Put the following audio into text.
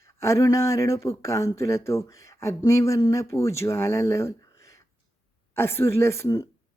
అరుణారుణపు కాంతులతో అగ్నివర్ణపు జ్వాలల అసురుల.